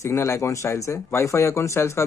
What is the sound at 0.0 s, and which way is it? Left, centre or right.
A man's voice, left.